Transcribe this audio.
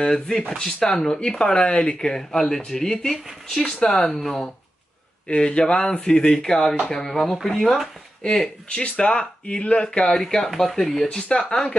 Zip ci stanno i paraeliche alleggeriti, ci stanno gli avanzi dei cavi che avevamo prima e ci sta il carica batteria. Ci sta anche